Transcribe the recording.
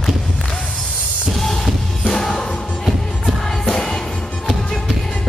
So hypnotizing, don't you feel it?